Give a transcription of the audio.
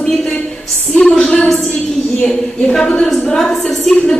Розуміти всі можливості, які є, яка буде розбиратися всіх.